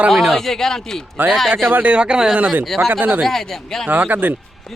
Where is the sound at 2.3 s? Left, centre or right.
Right.